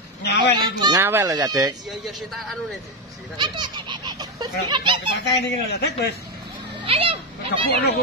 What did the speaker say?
Nyawel iku. Nyawel ya, Dik. Iya, sing tak anu nih. Dipateni iki lho, Dik, wis. Ayo. Gepukno.